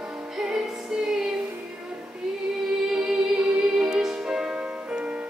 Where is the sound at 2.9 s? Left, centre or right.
Centre.